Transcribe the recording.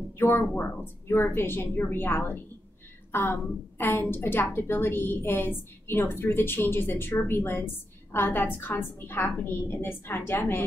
Your world, your vision, your reality. And adaptability is, through the changes and turbulence that's constantly happening in this pandemic.